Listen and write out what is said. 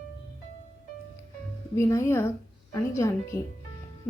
विनायक आणि जानकी.